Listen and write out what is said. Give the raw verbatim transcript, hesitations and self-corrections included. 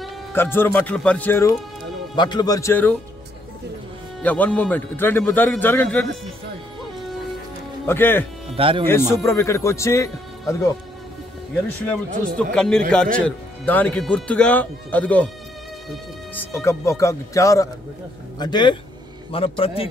ఖర్జూర బట్టలు పరిచారు, బట్టలు పరిచారు. Yeah, one moment, ఇట్లాంటి జరగ జరగండి. ఓకే, యేసు ప్రభు ఇక్కడికి వచ్చి అదిగో యెరూషలేము చూస్తూ కన్నీరు కార్చారు. దానికి గుర్తుగా అదిగో ఒక ఒక జార, అంటే మన ప్రతి.